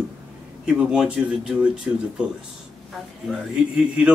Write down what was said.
he would want you to do it to the fullest. Okay. You know, he don't.